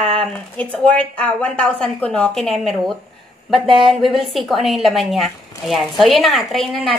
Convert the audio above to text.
It's worth 1,000 kuno, kinemerut. But then, we will see kung ano yung laman niya. Ayan. So, yun na nga. Try na natin.